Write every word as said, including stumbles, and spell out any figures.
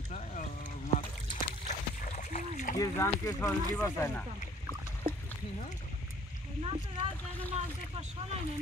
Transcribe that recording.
কি জান কি সহজে দিবা চায় না। মাছ দেখার সময় নেই।